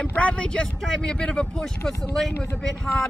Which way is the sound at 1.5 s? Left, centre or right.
Centre.